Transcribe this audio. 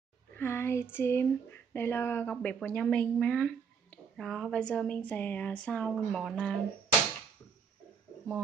Hi team, đây là góc bếp của nhà mình mà. Đó, bây giờ mình sẽ xào món.